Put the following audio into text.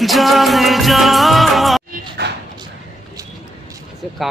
जाने जा।